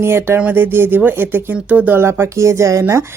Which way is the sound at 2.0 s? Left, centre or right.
Right.